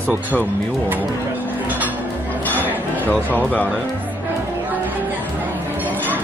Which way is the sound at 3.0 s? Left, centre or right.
Left.